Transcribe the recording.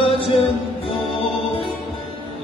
Gente.